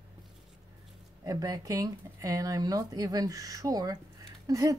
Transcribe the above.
a backing, and I'm not even sure that